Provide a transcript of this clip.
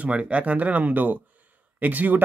ಮಾಡಿ, ಯಾಕಂದರೆ ನಮ್ಮದು ಎಕ್ಸಿಕ್ಯೂಟ್.